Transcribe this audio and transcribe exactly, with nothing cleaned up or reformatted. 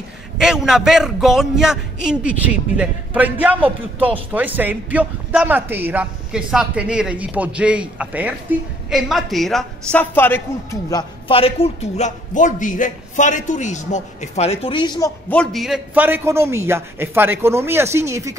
È una vergogna indicibile. Prendiamo piuttosto esempio da Matera, che sa tenere gli ipogei aperti, e Matera sa fare cultura. Fare cultura vuol dire fare turismo, e fare turismo vuol dire fare economia, e fare economia significa